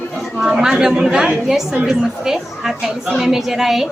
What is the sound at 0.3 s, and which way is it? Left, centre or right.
A woman's voice, centre.